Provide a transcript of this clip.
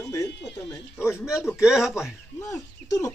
Medo, pô, também. Hoje medo do quê, rapaz? Não, tu não.